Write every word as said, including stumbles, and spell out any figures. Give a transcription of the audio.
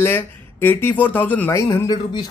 है eighty four thousand nine hundred rupees.